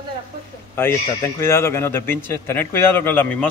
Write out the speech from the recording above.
Ahí está, ten cuidado que no te pinches. Tener cuidado con la mimosa.